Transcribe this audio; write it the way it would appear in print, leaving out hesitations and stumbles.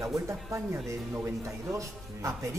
La Vuelta a España del 92 a Perico.